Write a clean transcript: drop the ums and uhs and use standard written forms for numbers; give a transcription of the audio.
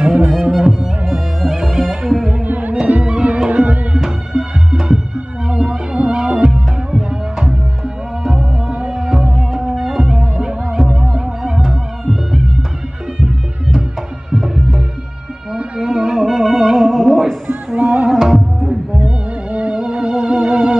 Wes.